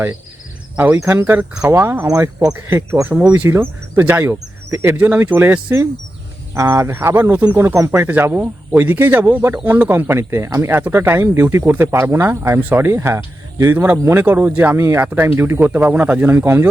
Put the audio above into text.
আর ওইখানকার খাওয়া আমার পক্ষে একটু অসম্ভবই ছিল। তো যাই হোক, তো এর জন্য আমি চলে এসেছি। আর আবার নতুন কোনো কোম্পানিতে যাব, ওই দিকেই যাব, বাট অন্য কোম্পানিতে। আমি এতটা টাইম ডিউটি করতে পারবো না, I am sorry. হ্যাঁ, যদি তোমরা মনে করো যে আমি এত টাইম ডিউটি করতে পারবো না তার জন্য আমি কমজোর।